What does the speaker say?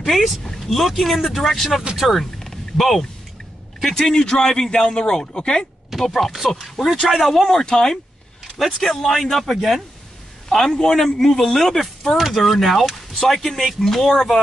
Pace, looking in the direction of the turn. Boom. Continue driving down the road, okay? No problem. So we're gonna try that one more time. Let's get lined up again. I'm going to move a little bit further now so I can make more of